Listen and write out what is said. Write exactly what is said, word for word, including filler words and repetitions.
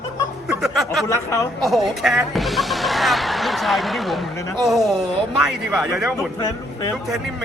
เอาคุณรักเขา โอ้โหแค้น ลูกชายคุณที่หัวหมุนเลยนะ โอ้โห ไม่ดีกว่า อย่าเรียกว่าหมุน ลูกเทรนต์ลูกเทรนต์ ลูกเทนนี่